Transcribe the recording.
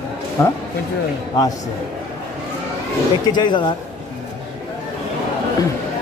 हां, असं 41,000.